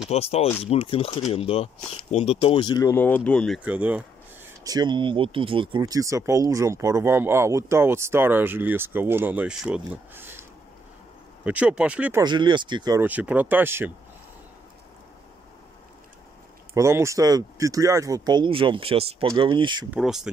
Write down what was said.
Тут осталось гулькин хрен, да. Вон до того зеленого домика, да. Чем вот тут вот крутиться по лужам, по рвам. А, вот та вот старая железка, вон она еще одна. А что, пошли по железке, короче, протащим. Потому что петлять вот по лужам сейчас по говнищу просто.